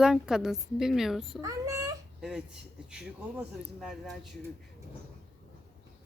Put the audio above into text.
Kadınsın, bilmiyor musun? Evet, çürük olmasa bizim merdiven çürük.